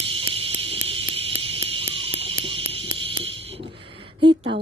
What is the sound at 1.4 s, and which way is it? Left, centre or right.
Insect, right.